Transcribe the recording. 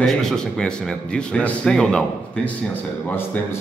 As pessoas têm conhecimento disso, né? Sim, tem ou não? Tem sim, Célio. Nós temos.